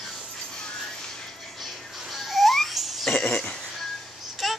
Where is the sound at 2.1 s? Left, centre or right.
Centre.